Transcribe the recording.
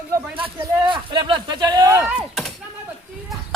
ભાઈ ના ખેલે. એટલે પેલા ચાલ્યો.